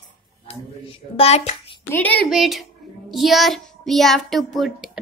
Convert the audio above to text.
But little bit here we have to put.